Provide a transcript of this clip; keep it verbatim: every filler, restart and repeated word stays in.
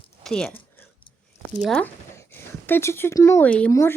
Ти. Я? Ти чуть-чуть малий, може.